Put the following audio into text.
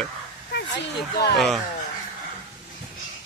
Ai, que dó.